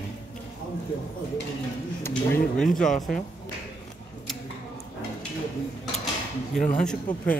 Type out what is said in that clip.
왠지 아세요? 이런 한식 뷔페.